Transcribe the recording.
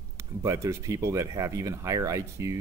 But there's people that have even higher IQs.